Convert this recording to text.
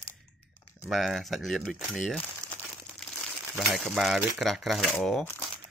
បាទសាច់លាតដូចគ្នាបាទហើយក្បាលវាក្រាស់ក្រាស់ល្អ។